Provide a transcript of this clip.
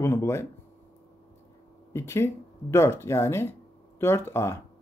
Bunu bulayım. 2, 4 yani 4A.